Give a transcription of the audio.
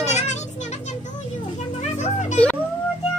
Jam 19 jam 7. Jam 8 sudah.